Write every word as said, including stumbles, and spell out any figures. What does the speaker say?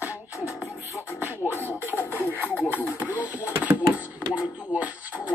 Do something to us, talk go through us. Girls wanna do us, wanna do us, screw.